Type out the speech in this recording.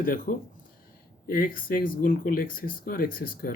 দেখো, x x গুণ করলে x square, x square.